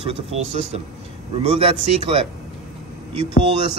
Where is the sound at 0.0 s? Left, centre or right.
Centre.